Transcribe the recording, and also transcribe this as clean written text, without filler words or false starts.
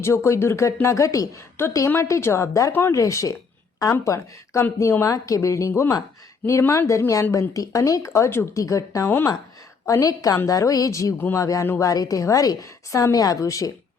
જો કોઈ દુર્ઘટના ઘટી તો તે માટે જવાબદાર કોણ રહેશે? આમ પણ કંપનીઓમાં કે બિલ્ડિંગોમાં નિર્માણ દરમિયાન બનતી અનેક અજુગતી ઘટનાઓમાં અનેક કામદારોએ જીવ ગુમાવ્યાનું વારે તહેવારે સામે આવ્યું છે.